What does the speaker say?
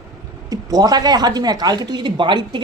তুই পতাকায় হাত দিবি না। কালকে তুই যদি বাড়ির থেকে।